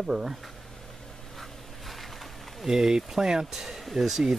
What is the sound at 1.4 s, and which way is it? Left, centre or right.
Bee, centre.